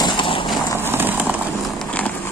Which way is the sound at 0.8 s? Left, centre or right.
Centre.